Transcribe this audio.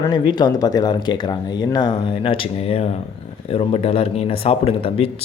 உடனே வீட்டில் வந்து பார்த்து எல்லோரும் கேட்குறாங்க, என்னாச்சுங்க, ஏன் ரொம்ப டல்லாக இருக்கீங்க, என்ன சாப்பிடுங்க தம்பி.